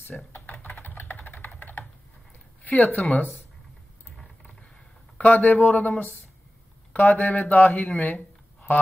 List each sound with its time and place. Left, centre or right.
0.3 s typing: left
2.6 s speech: left
5.1 s speech: left
7.7 s speech: left